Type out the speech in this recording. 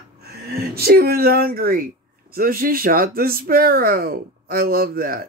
She was hungry, so she shot the sparrow. I love that.